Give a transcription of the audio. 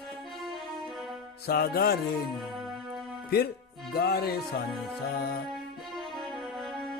सा गा रे नी, फिर गा रे सा नी सा।